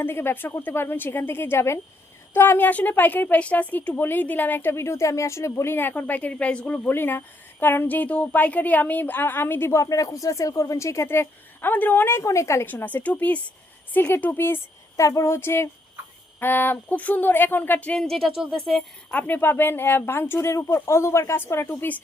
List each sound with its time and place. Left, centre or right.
0.0 s speech: left
12.6 s speech: left
14.9 s a sound: left
16.4 s speech: left; by 18.8 s centre
19.1 s speech: left